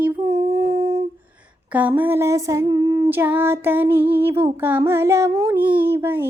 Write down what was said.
నీవు, కమల సంజాత నీవు కమలవు నీవై.